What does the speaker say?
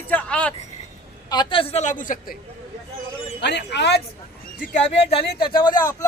च्या आत आचारसंहिता लागू शकते आणि आज जी कॅबिनेट झाली त्याच्यामध्ये आपला.